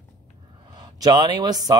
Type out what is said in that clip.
Johnny was sorry.